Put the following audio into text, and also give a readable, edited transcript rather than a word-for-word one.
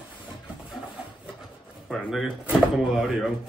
Pues anda que es cómodo abrir, vamos.